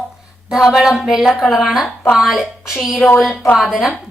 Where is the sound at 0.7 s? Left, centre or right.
Centre.